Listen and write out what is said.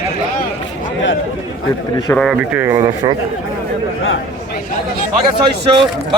3300 টাকা বিক্রি হয়ে গেল দর্শক। 600।